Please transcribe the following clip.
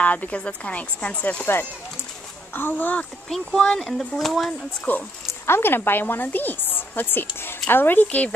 Because that's kind of expensive, but oh look, the pink one and the blue one, that's cool. I'm gonna buy one of these. Let's see. I already gave